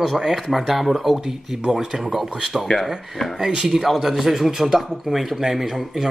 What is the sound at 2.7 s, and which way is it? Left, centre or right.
Speech, left.